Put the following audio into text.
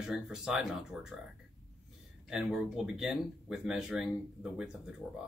Measuring for Sidemount drawer track. And we'll begin with measuring the width of the drawer box.